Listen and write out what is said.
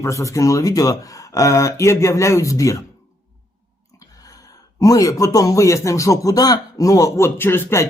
Просто скинули відео і об'являють збір. Ми потім вияснимо, що куди, но от через 5.